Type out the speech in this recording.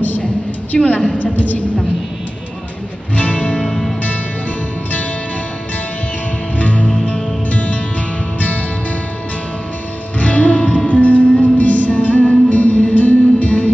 Share. Jumlah Jatuh Cinta. Aku tak bisa.